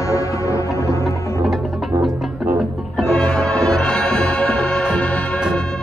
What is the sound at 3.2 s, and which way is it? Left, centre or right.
Music, centre.